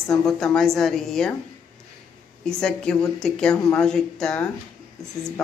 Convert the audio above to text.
Botar mais areia. Isso aqui eu vou ter que arrumar, ajeitar esses